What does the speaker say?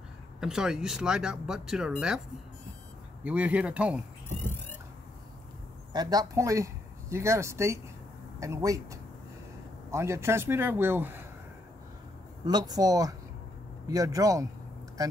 I'm sorry, you slide that button to the left, you will hear the tone. At that point, you gotta stay and wait. On your transmitter will look for your drone.